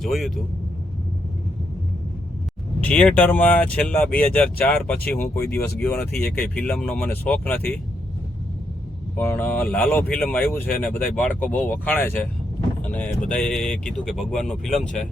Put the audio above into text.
જોયું હતું. થિયેટરમાં છેલ્લા 2004 પછી હું કોઈ દિવસ ગયો નથી. એકેય ફિલ્મનો મને શોખ નથી, પણ લાલો ફિલ્મ આવ્યું છે અને બધા બાળકો બહુ વખાણે છે અને બધાએ કીધું કે ભગવાનનું ફિલ્મ છે.